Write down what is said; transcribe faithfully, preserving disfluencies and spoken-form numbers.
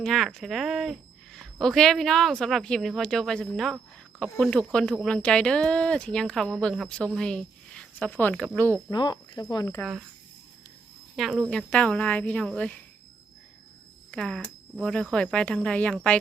ยากแท้ได้ โอเคพี่น้องสำหรับคลิปนี้ขอจบไปสำเนาะขอบคุณทุกคนทุกกำลังใจเด้อที่ยังเข้ามาเบิ่งหับชมให้ support กับลูกเนาะ support กะ อยากลูกอยากเต้าลายพี่น้องเอ้ย กะบ่ได้ค่อยไปทางใดอย่างไป